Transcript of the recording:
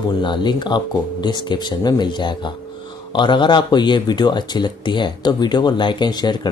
भूलना, लिंक आपको डिस्क्रिप्शन में मिल जाएगा। और अगर आपको ये वीडियो अच्छी लगती है तो वीडियो को like and share कर।